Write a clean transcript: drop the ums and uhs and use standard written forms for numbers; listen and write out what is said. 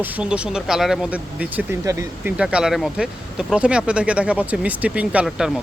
সুন্দর সুন্দর কালারের মধ্যে দিচ্ছে, তিনটা কালারের মধ্যে। তো প্রথমে আপনাদেরকে দেখাবো হচ্ছে মিষ্টি পিঙ্ক কালারটার মধ্যে।